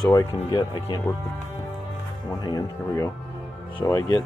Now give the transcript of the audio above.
So I can get, I can't work with one hand, here we go. So I get